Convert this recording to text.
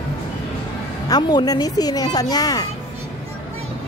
เอาหมุนอันนี้สิเนี่ยสัญญา